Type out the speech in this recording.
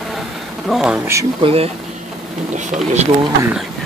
No, I'm sure there. What the fuck is going on? Like?